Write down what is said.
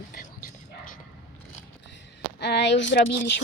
Już zrobiliśmy.